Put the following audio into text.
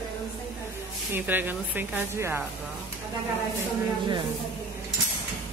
Entregando sem cadeado, ó. A da garagem também abriu sem cadeado.